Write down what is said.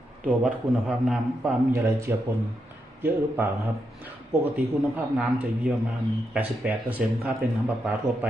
ตัววัดคุณภาพน้ำว่ามีอะไรเจือปนเยอะหรือเปล่านะครับ ปกติคุณภาพน้ำจะมีประมาณ 88%ถ้าเป็นน้ำประปาทั่วไป